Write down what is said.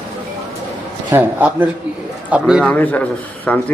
হ্যাঁ, আপনি আমি শান্তি।